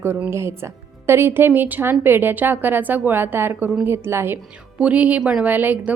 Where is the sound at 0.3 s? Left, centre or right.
Right.